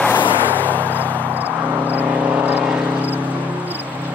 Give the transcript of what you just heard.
(no speech)